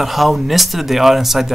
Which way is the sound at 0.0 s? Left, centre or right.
Centre.